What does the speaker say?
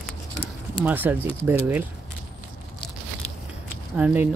Massage it very well. And then